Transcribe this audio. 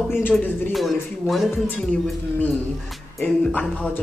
Hope you enjoyed this video, and if you want to continue with me in unapologetic